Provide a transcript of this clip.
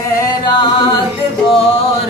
Zahra.